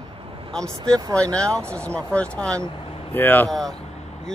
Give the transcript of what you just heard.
I'm stiff right now. This is my first time. Yeah.